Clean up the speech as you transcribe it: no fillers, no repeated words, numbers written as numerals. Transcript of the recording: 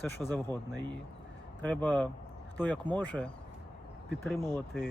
Все, що завгодно. І треба, хто як може, підтримувати.